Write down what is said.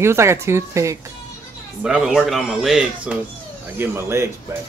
He was like a toothpick. But I've been working on my legs, so I get my legs back.